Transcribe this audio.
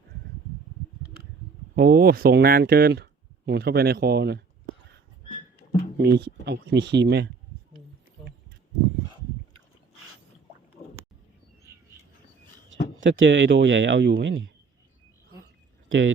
โอ้ส่งนานเกิน หมุนเข้าไปในคอหน่อย มีครีมไหม จะเจอไอโดใหญ่เอาอยู่ไหมนี่ เจอ